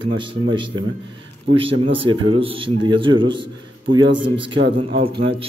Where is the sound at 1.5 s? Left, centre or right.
Right.